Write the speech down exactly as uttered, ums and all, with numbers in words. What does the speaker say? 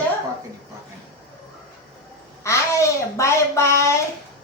Pakani, pakani. Ay, bye bye.